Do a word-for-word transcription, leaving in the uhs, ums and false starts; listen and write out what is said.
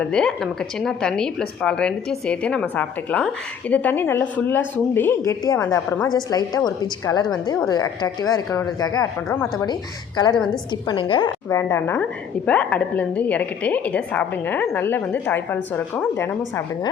நமக்கு சின்ன தண்ணி ப்ளஸ் பால் ரெண்டுத்தையும் சேர்த்தே நம்ம சாப்பிட்டுக்கலாம். இது தண்ணி நல்லா ஃபுல்லாக சுண்டி கெட்டியாக வந்த அப்புறமா ஜஸ்ட் லைட்டாக ஒரு பிஞ்ச் கலர் வந்து ஒரு அட்ராக்டிவாக இருக்கணுன்றதுக்காக ஆட் பண்ணுறோம். மற்றபடி கலரை வந்து ஸ்கிப் பண்ணுங்கள், வேண்டான்னா. இப்போ அடுப்புலேருந்து இறக்கிட்டு இதை சாப்பிடுங்க. நல்லா வந்து தாய்ப்பால் சுரக்கும். தினமும் சாப்பிடுங்க.